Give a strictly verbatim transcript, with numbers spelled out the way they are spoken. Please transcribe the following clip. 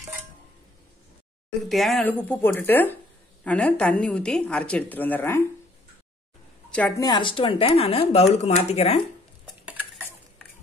இதுக்கு தேவையான அளவுக்கு உப்பு போட்டுட்டு நான் தண்ணி ஊற்றி அரைச்சி எடுத்துகிட்டு வந்துடுறேன். சட்னி அரைச்சிட்டு வந்துட்டேன். நான் பவுலுக்கு மாற்றிக்கிறேன்.